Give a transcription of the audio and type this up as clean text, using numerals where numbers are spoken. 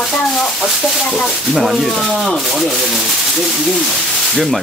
今何入れた？あれやでも玄米。玄米。